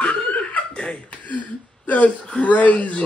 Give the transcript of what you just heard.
Damn. That's crazy.